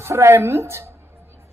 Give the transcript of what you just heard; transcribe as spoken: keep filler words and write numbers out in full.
Fremd.